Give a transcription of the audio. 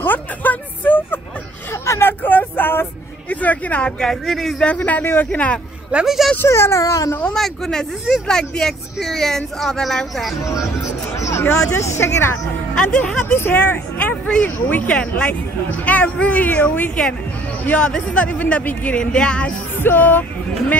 Hot corn soup and a cold sauce. It's working out, guys. It is definitely working out. Let me just show you all around. Oh my goodness, this is like the experience of a lifetime. Y'all just check it out. And they have this here every weekend, like every weekend. Y'all, this is not even the beginning. There are so many.